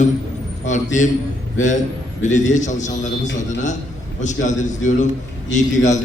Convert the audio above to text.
Partim ve belediye çalışanlarımız adına hoş geldiniz diyorum. İyi ki geldiniz.